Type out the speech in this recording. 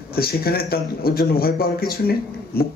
তো সেখানে তার ওর জন্য ভয় পাওয়ার কিছু নেই।